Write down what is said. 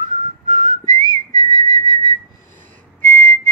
(no speech)